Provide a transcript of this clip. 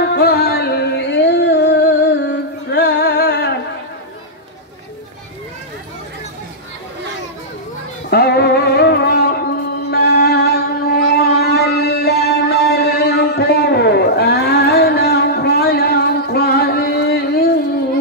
الإنسان. الرحمن علم القرآن خلق.